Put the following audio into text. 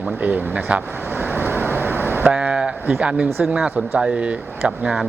มันเองนะครับ แต่อีกอันหนึงซึ่งน่าสนใจกับงาน